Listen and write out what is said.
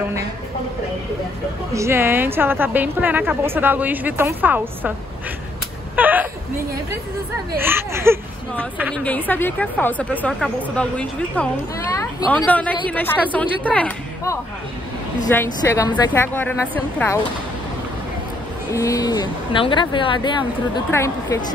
Né? Gente, ela tá bem plena com a bolsa da Louis Vuitton falsa. Ninguém precisa saber, gente. Nossa, ninguém sabia que é falsa. A pessoa com a bolsa da Louis Vuitton andando aqui na estação de trem. Porra. Gente, chegamos aqui agora na central. E não gravei lá dentro do trem porque tinha